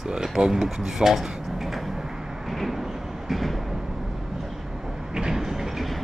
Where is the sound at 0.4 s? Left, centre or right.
Centre.